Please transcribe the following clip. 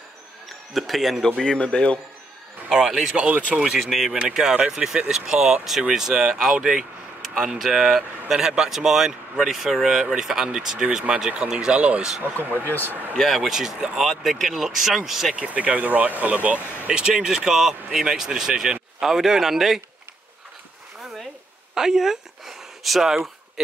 The PNW mobile. All right, Lee's got all the tools he's need. We're gonna go hopefully fit this part to his Audi, and then head back to mine, ready for Andy to do his magic on these alloys. I'll come with you. Yeah, which is, they're gonna look so sick if they go the right colour, but it's James's car, he makes the decision. How are we doing, Andy? Hi, mate. Hiya. So,